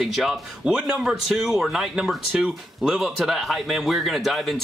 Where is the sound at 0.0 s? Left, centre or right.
Centre.